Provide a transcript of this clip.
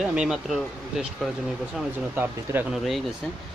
আমি মাত্র টেস্ট করার জন্য করছি, আমার জন্য তাপ ভিতরে এখনও রয়ে গেছে।